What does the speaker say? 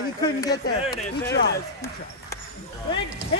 He couldn't get there. There it is. He tried. He tried. Big.